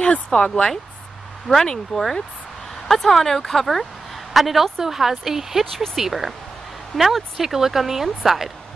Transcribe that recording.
It has fog lights, running boards, a tonneau cover, and it also has a hitch receiver. Now let's take a look on the inside.